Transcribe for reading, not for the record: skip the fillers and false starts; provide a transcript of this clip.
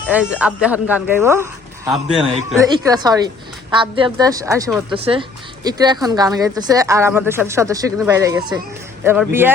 এই যে আবদি এখন গান গাইবো। ইকরা, সরি, আবদি আবদি আইসা পড়তেছে। ইকরা এখন গান গাইতেছে, আর আমাদের সাথে সদস্য কিন্তু বাইরে গেছে। এবার বিয়ে।